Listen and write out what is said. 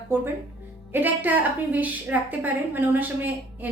করবেন। এটা একটা আপনি উইশ রাখতে পারেন, মানে ওনার সামনে।